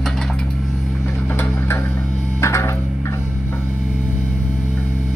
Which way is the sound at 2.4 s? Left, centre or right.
Left.